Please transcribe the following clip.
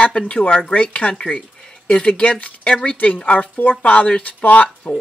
Happened to our great country is against everything our forefathers fought for.